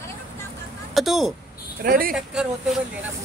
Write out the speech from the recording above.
तू रेडी? टक्कर होते हुए लेना।